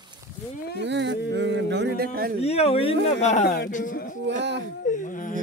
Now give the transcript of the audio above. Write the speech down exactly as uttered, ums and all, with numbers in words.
धरी देखाइल। इए होइन ना। वाह।